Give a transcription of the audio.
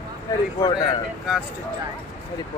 Harry Potter. Cast Harry.